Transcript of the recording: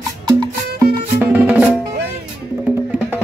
(no speech)